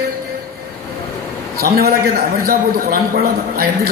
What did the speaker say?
सामने वाला कहता है साहब वो तो कुरान पढ़ रहा था, आयत।